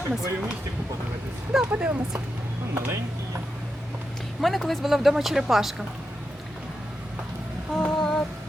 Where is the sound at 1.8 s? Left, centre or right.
Centre.